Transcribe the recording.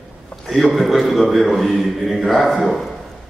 E io per questo davvero vi ringrazio.